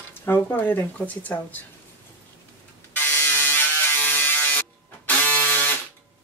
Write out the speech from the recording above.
I will go ahead and cut it out.